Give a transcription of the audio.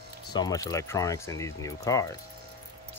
So much electronics in these new cars.